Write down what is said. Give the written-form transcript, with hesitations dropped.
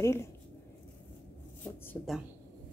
Вот сюда.